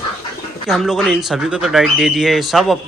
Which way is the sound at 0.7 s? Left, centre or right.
Centre.